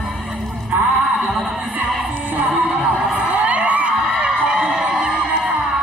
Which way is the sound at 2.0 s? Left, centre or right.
Right.